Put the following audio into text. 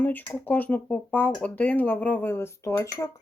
Кожну попав один лавровий листочок.